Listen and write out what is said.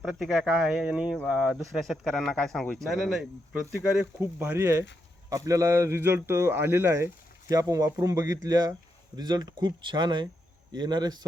प्रतिक्रिया काय आहे आणि दुसऱ्या शेतकऱ्यांना काय सांगू इच्छिता? नाही नाही नाही, प्रतिकार्य खूप भारी आहे. आपल्याला रिझल्ट आलेला आहे, हे आपण वापरून बघितल्या, रिझल्ट खूप छान आहे. येणारे.